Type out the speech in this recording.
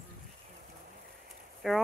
They're